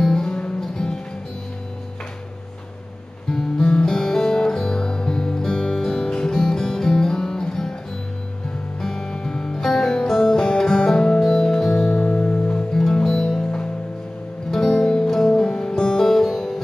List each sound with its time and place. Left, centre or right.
0.0 s music: centre
3.3 s music: centre
8.8 s music: centre
12.0 s music: left
13.0 s music: centre